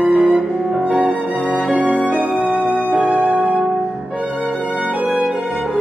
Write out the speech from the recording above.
(no speech)